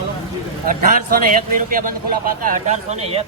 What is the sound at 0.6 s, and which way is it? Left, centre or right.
A man's voice, right.